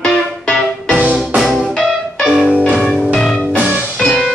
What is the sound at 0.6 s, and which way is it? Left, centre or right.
Music, centre.